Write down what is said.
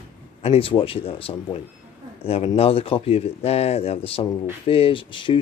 I need to watch it though at some point. They have another copy of it there. They have The Sum of All Fears, Shoe.